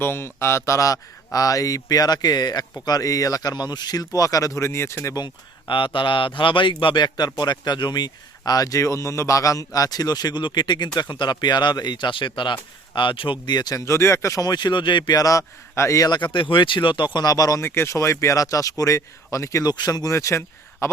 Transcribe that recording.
এবং তারা এই পেয়ারাকে এক প্রকার এই এলাকার মানুষ শিল্প আকারে ধরে নিয়েছেন এবং তারা ধারাবাহিকভাবে একটার পর একটা জমি, যে অন্যান্য বাগান ছিল সেগুলো কেটে কিন্তু এখন তারা পেয়ারার এই চাষে তারা ঝোঁক দিয়েছেন। যদিও একটা সময় ছিল যে এই পেয়ারা এই এলাকাতে হয়েছিল, তখন আবার অনেকে সবাই পেয়ারা চাষ করে অনেকে লোকসান গুনেছেন। আবার।